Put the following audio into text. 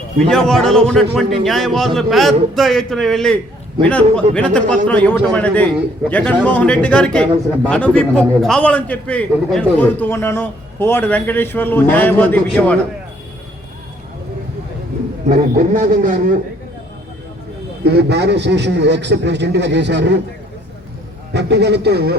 విజయవాడలో ఉన్నటువంటి న్యాయవాదులు పెద్ద ఎత్తున వెళ్ళి వినతి పత్రం ఇవ్వటం అనేది జగన్మోహన్ రెడ్డి గారికి కనువిప్పు కావాలని చెప్పి నేను కోరుతూ ఉన్నాను. పువ్వాడ వెంకటేశ్వర్లు, న్యాయవాది, విజయవాడ. మరి గురునాథం గారు ఈ bar association ex president గా చేశారు. పట్టుదలతో.